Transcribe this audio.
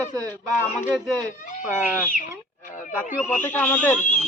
বা আমাদের যে জাতীয় পতাকা আমাদের।